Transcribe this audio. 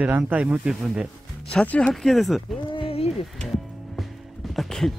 ランタイムという分で車中泊系です。いいですね。オッケー。